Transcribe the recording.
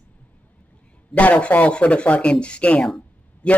that'll fall for the fucking scam. You